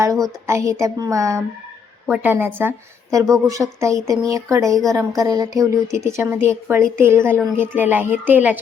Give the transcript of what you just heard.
होत आहे त्या वाटाण्याचा. तर बघू शकता, इथे मी एक कढई गरम करायला ठेवली होती, त्याच्यामध्ये एक पळी तेल घालून घेतलेलं आहे. तेलाच्या.